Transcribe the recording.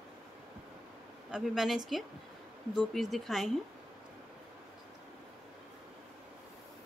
अभी मैंने इसके दो पीस दिखाए हैं।